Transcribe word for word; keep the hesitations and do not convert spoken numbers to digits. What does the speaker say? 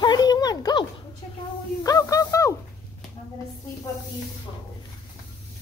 Party you want? Go. Go check out what you want. Go, go, go. I'm gonna sweep up these curls.